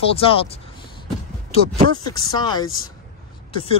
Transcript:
Folds out to a perfect size to fit.